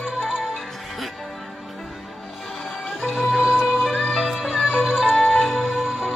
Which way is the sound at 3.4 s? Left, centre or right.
Centre.